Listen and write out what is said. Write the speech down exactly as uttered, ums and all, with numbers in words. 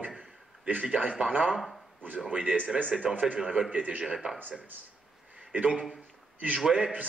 Les flics arrivent par là, vous envoyez des S M S, c'était en fait une révolte qui a été gérée par S M S. Et donc, ils jouaient tout